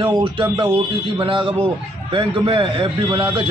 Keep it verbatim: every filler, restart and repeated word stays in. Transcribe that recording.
उस टाइम पे O T C बनाकर वो बैंक में एफ डी बनाकर।